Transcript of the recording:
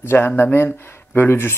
Cəhənnəmin bölücüsü.